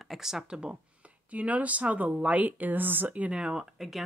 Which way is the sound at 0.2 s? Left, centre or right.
Centre.